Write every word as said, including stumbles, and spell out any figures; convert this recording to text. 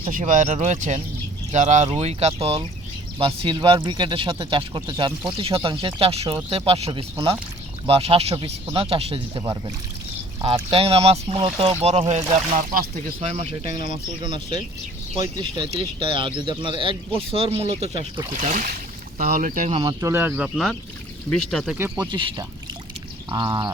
চাষি ভাইয়েরা রয়েছেন যারা রুই, কাতল বা সিলভার ব্রিকেটের সাথে চাষ করতে চান, প্রতি শতাংশে চারশো হতে পাঁচশো পিস পোনা বা সাতশো পিস পোনা চাষে দিতে পারবেন। আর ট্যাংরা মাছ মূলত বড় হয়ে যায় আপনার পাঁচ থেকে ছয় মাসে ট্যাংরা মাছ ওজন আসে পঁয়ত্রিশটায় তিরিশটায়। আর যদি আপনার এক বছর মূলত চাষ করতে চান তাহলে ট্যাংরা মাছ চলে আসবে আপনার বিশটা থেকে পঁচিশটা। আর।